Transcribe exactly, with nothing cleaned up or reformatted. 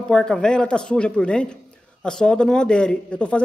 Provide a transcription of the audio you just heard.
Porca velha, ela tá suja por dentro, a solda não adere. Eu tô fazendo